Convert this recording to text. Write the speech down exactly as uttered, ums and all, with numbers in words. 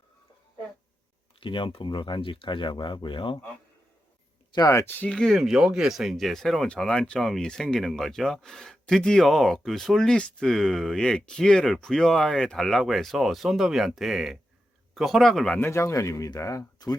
기념품으로 간직하자고 하고요. 자, 지금 여기에서 이제 새로운 전환점이 생기는 거죠. 드디어 그 솔리스트의 기회를 부여해 달라고 해서 손더비한테 그 허락을 받는 장면입니다. 두